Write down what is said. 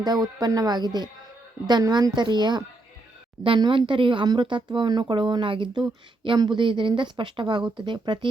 ಉತ್ಪನ್ನವಾಗಿದೆ. ಧನ್ವಂತರಿಯು ಅಮೃತತ್ವವನ್ನು ಕೊಡುವವನಾಗಿದ್ದು ಎಂಬುದು ಇದರಿಂದ ಸ್ಪಷ್ಟವಾಗುತ್ತದೆ. ಪ್ರತಿ.